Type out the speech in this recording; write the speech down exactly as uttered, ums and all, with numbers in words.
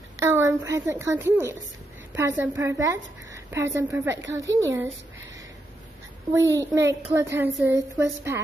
And present continuous, present perfect, present perfect continuous. We make the tenses with past.